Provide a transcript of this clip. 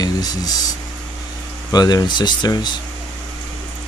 This is brother and sisters.